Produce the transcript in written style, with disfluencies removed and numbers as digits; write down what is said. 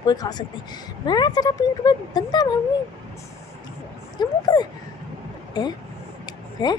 कोई खा सकते हैं। मैं तेरा पीठ में डंडा मारूंगी। मुंह पर है?